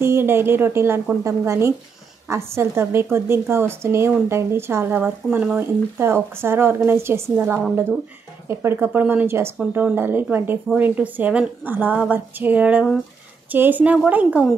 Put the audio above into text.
Daily routine అనుకుంటాం కానీ అస్సలు తవ్వే కొద్దీ ఇంకా వస్తూనే ఉంటాయండి. చాలా వరకు మనం ఎంత ఒకసారి ఆర్గనైజ్ చేసింది అలా ఉండదు, ఎప్పటికప్పుడు మనం చేసుకుంటూ ఉండాలి. 24x7 అలా వర్క్ చేయడం చేసినా కూడా ఇంకా.